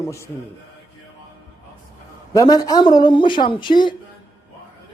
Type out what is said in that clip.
Muslimin. Və mən əmr olunmuşam ki,